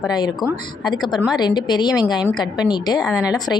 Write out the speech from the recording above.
இருக்கும். அதுக்கப்புறமா 2 பெரிய வெங்காயம் கட் பண்ணிவிட்டு அதை நல்லா ஃப்ரை.